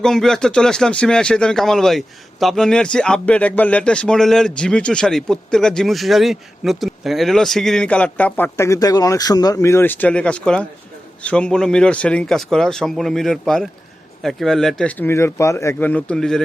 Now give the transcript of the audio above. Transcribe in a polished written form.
ব্যস্ত চলে আসলাম সিমে এসে আমি কামাল ভাই। তো আপনার নিয়ে আসছি আপডেট একবার লেটেস্ট মডেলের জিমিচু শাড়ি, প্রত্যেকটা জিমিচু শাড়ি নতুন। দেখেন, এটা হলো সি গ্রিন কালারটা, পাটটা কিন্তু একবার অনেক সুন্দর মিরর স্টাইলের কাজ করা, সম্পূর্ণ মিরর শেডিং কাজ করা, সম্পূর্ণ মিরর পার, একেবারে লেটেস্ট মিরর পার, একেবারে নতুন ডিজাইন।